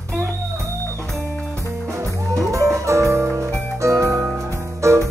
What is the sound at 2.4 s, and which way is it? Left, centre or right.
Music, right.